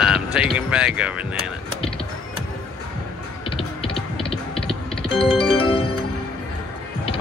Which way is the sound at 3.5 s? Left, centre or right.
Centre.